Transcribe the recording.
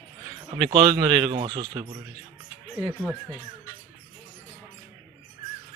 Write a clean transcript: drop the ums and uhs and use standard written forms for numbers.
আপনি কতদিন ধরে এরকম অসুস্থ হয়ে পড়ে রয়েছেন? এক মাস থেকে।